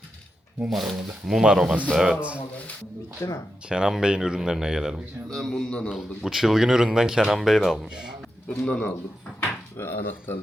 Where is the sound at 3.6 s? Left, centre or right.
Centre.